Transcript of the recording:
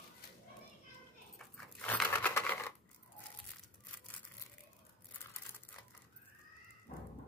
(no speech)